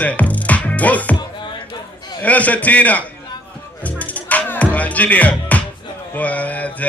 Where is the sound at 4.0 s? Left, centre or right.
Left.